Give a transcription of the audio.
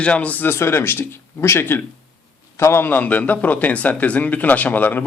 Size söylemiştik. Bu şekil tamamlandığında protein sentezinin bütün aşamalarını